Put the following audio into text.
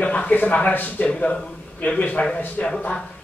밖에서 말하는 실제, 우리가 외부에서 발견한 실제하고 다.